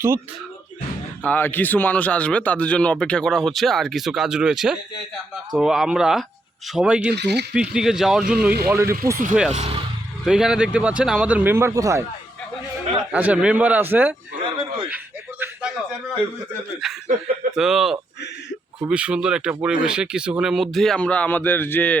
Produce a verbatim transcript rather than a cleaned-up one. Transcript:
প্রস্তুত, আহ, কিছু মানুষ আসবে, তাদের জন্য অপেক্ষা করা হচ্ছে, আর কিছু কাজ রয়েছে। তো আমরা সবাই কিন্তু পিকনিকে যাওয়ার জন্যই অলরেডি প্রস্তুত হয়ে আছি। তো এখানে দেখতে পাচ্ছেন আমাদের মেম্বার কোথায়? আচ্ছা, মেম্বার আছে। তো খুবই সুন্দর একটা পরিবেশে কিছুক্ষণের মধ্যেই আমরা আমাদের যে।